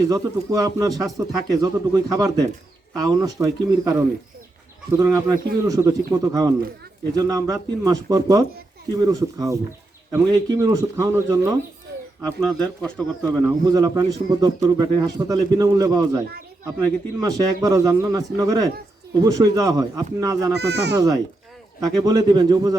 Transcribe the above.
যতটুকু আপনার স্বাস্থ্য থাকে, যতটুকুই খাবার দেন, তাও নষ্ট হয় কৃমির কারণে। সুতরাং আপনার কৃমির ওষুধও ঠিকমতো খাওয়ান না। এজন্য আমরা 3 মাস পর পর কৃমির ওষুধ খাওয়াবো এবং এই কৃমির ওষুধ খাওয়ানোর জন্য আপনাদের কষ্ট করতে হবে না। উপজেলা প্রাণী সম্পদ দপ্তর ভেটেরিনারি হাসপাতালে বিনামূল্যে পাওয়া যায়। আপনাকে 3 মাসে একবারও যান না নাসিরনগরে? অবশ্যই যাওয়া হয়। আপনি না যান, আপনার চাচা যায়, তাকে বলে দিবেন যে উপজেলা।